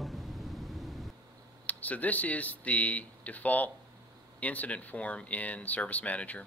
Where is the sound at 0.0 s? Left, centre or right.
Centre.